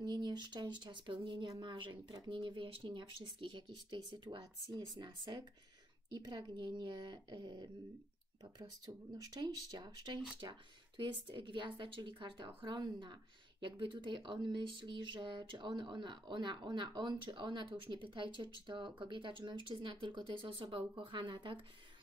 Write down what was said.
Pragnienie szczęścia, spełnienia marzeń, pragnienie wyjaśnienia wszystkich jakichś w tej sytuacji, niesnasek i pragnienie po prostu no, szczęścia, szczęścia. Tu jest gwiazda, czyli karta ochronna. Jakby tutaj on myśli, że czy on, ona, ona, ona, on, czy ona, to już nie pytajcie, czy to kobieta, czy mężczyzna, tylko to jest osoba ukochana, tak?